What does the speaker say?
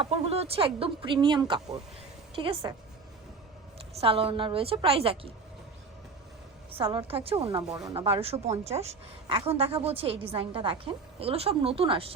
কাপড়গুলো হচ্ছে একদম প্রিমিয়াম কাপড়, ঠিক আছে? সালোয়ার রয়েছে, প্রাইস একই। সালোয়ার থাকছে, ওড়না বড় না, 1250। এখন দেখাবো হচ্ছে এই ডিজাইনটা দেখেন, এগুলো সব নতুন আসছে।